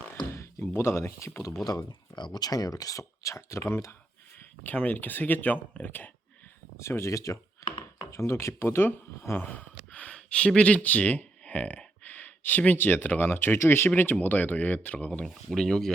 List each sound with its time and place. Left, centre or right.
0.1 s speech: left
2.4 s speech: left
4.6 s speech: left
6.7 s speech: left
7.6 s a sound: left
8.1 s speech: left
9.2 s a sound: left; by 10.8 s centre
10.8 s speech: left
15.4 s speech: centre